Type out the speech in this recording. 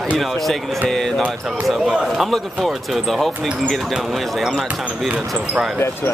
You know, shaking his head and all that type of stuff. But I'm looking forward to it, though. Hopefully we can get it done Wednesday. I'm not trying to be there until Friday. That's right.